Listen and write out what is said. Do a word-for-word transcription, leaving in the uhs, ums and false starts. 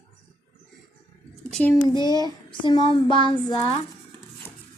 Kimdi? Simon Banza.